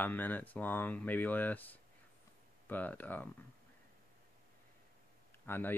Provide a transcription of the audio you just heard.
Minutes long, maybe less. But I know.